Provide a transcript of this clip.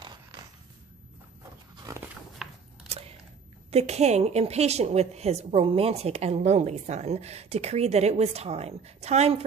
The king, impatient with his romantic and lonely son, decreed that it was time for